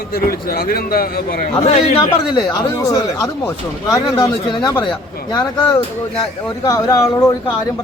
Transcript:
തെറി വിളിച്ചത്, അതിനെന്താ പറയാ? അത് ഞാൻ പറഞ്ഞില്ലേ, അത് മോശമാണ്. കാരണം എന്താണെന്ന് വെച്ച് കഴിഞ്ഞാൽ ഞാൻ പറയാം, ഞാനൊക്കെ ഒരാളോട് ഒരു കാര്യം.